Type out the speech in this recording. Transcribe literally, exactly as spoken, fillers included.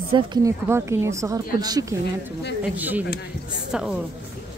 بزاف، كاينين كبار كاينين صغار، كلشي كاين. هانتوما هاد الجيلي ستة اورو.